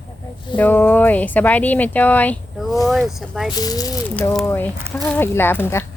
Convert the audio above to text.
โดยสบายดีแม่จอย โดยสบายดี โดยอ้าอีหลาเพิ่นกะ